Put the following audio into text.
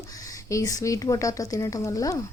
ఈ sweet potato తినటం వల్ల.